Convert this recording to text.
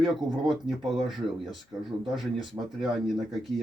В рот не положил, я скажу, даже несмотря ни на какие.